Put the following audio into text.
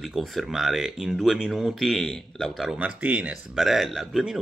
Di confermare in 2 minuti Lautaro Martinez, Barella, 2 minuti.